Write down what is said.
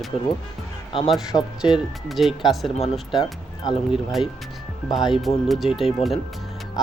করব। আমার সবচেয়ে যেই কাছের মানুষটা আলমগীর ভাই, ভাই বন্ধু যেটাই বলেন।